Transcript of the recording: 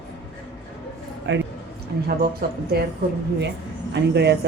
आणि हा बॉक्स आपण तयार करून घेऊया आणि गळ्याचा.